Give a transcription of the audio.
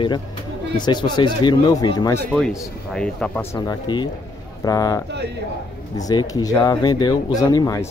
Não sei se vocês viram o meu vídeo, mas foi isso. Aí ele tá passando aqui pra dizer que já vendeu os animais.